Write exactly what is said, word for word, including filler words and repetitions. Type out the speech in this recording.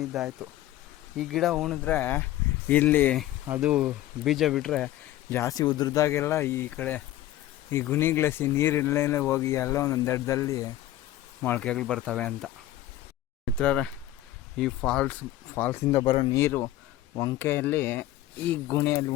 ಇದಾಯಿತು. ಈ ಗಿಡ ಉಣಿದ್ರೆ ಇಲ್ಲಿ ಅದು ಬೀಜ ಬಿಟ್ಟರೆ ಜಾಸ್ತಿ ಉದುರ್ದಾಗೆಲ್ಲ ಈ ಕಡೆ ಈ ಗುಣಿಗ್ಲೇಸಿ ನೀರಿಲ್ಲೇ ಹೋಗಿ ಎಲ್ಲ ಒಂದೊಂದು ದಡದಲ್ಲಿ ಮೊಳಕೆಗಳು ಬರ್ತವೆ ಅಂತ. ಮಿತ್ರರೇ, ಈ ಫಾಲ್ಸ್ ಫಾಲ್ಸಿಂದ ಬರೋ ನೀರು ವಂಕೆಯಲ್ಲಿ ಈ ಗುಣಿಯಲ್ಲಿ.